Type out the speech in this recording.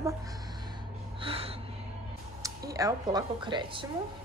I evo, polako krećemo.